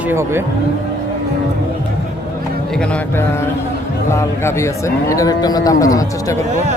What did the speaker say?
হবে। এখানেও একটা লাল গাভী আছে, এটার একটু আমরা দামটা জানার চেষ্টা করব।